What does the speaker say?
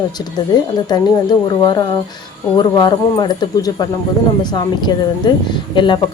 வச்சுருந்தது. அந்த தண்ணி வந்து ஒரு வாரம் ஒவ்வொரு வாரமும் அடுத்து பூஜை பண்ணும்போது நம்ம சாமிக்கு அதை வந்து எல்லா பக்கம்.